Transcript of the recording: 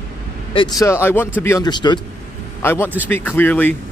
It's I want to be understood. I want to speak clearly.